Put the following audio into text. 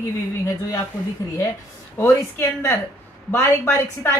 की वीविंग है जो ये आपको दिख रही है। और इसके अंदर बारीक बारीक सितारे।